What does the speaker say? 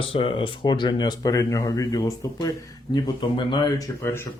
Сходження з переднього відділу стопи, нібито минаючи перші.